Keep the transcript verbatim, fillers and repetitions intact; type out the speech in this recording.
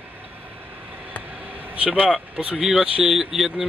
Trzeba posługiwać się jednym.